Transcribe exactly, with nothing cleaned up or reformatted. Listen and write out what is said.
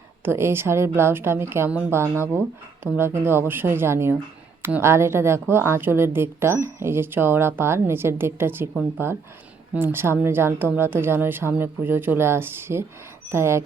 তো এই শাড়ির ব্লাউজটা আমি কেমন বানাবো তোমরা কিন্তু অবশ্যই জানিও। আর এটা দেখো আঁচলের দিকটা, এই যে চওড়া পাড়, নিচের দিকটা চিকন পাড়। সামনে জান তোমরা তো জানোই সামনে পুজো চলে আসছে, তাই এক।